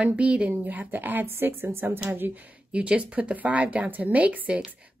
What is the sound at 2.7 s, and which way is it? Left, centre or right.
A woman's voice, centre.